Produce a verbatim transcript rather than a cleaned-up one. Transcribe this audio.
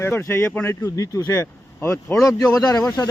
છે એ પણ એટલું જ નીચું છે. હવે થોડોક જો વધારે વરસાદ.